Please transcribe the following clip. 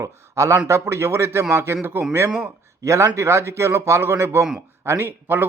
అలాంటప్పుడు ఎవరైతే మాకెందుకు, మేము ఎలాంటి రాజకీయాల్లో పాల్గొనే బోము అని పలు.